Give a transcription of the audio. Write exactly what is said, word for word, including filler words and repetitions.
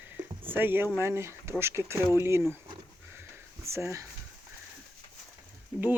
Це є у мене трошки креоліну. Це дуже.